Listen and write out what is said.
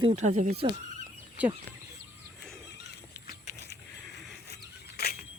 উঠা যাবে, চল। চ।